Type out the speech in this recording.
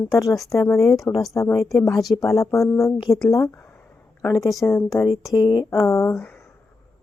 तर रस्त्यामध्ये थोडासा मग इथे भाजीपाला पण घेतला आणि त्याच्यानंतर इथे.